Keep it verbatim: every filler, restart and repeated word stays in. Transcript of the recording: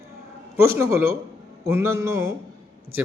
প্রশ্ন হলো, অন্যান্য যে